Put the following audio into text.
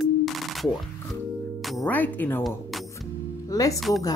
pork right in our oven. Let's go, guys.